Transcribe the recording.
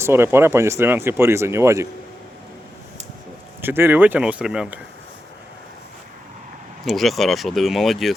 Ресори порепані, стремянки порізані, Вадик. Чотири витягнув стремянки. Ну, вже хорошо, диви, молодець.